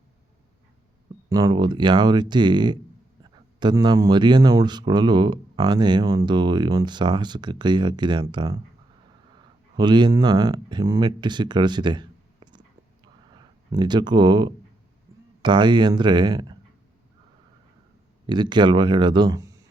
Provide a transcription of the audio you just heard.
ನೋಡ್ಬೋದು ಯಾವ ರೀತಿ ತನ್ನ ಮರಿಯನ್ನು ಉಳಿಸ್ಕೊಳ್ಳಲು ಆನೆ ಈ ಒಂದು ಸಾಹಸಕ್ಕೆ ಕೈ ಹಾಕಿದೆ ಅಂತ. ಹುಲಿಯನ್ನು ಹಿಮ್ಮೆಟ್ಟಿಸಿ ಕಳಿಸಿದೆ. ನಿಜಕ್ಕೂ ತಾಯಿ ಅಂದರೆ ಇದಕ್ಕೆ ಅಲ್ವಾ ಹೇಳೋದು.